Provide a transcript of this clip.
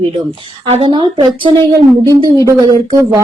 விடும். அதனால் பிரச்சனைகள் முடிந்து விடுவதற்கு.